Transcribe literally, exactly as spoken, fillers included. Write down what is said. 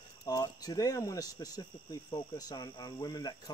Uh, today I'm gonna specifically focus on, on women that come.